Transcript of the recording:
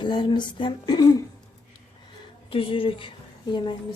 Lərimizi də düzürük yeməyimizi.